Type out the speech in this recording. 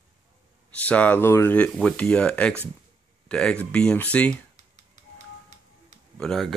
Side loaded it with the XBMC, but I